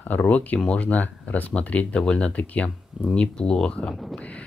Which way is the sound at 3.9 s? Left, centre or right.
Centre.